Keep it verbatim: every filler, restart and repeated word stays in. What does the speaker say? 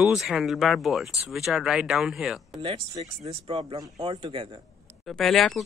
Loose handlebar bolts which are right down here. Let's fix this problem all together. तो पहले आपको।